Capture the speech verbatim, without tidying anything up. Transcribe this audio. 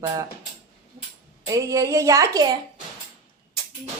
ಬ ಅಯ್ಯಯ್ಯ, ಯಾಕೆ?